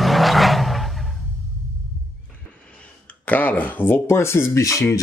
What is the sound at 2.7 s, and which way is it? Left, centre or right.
Speech, centre.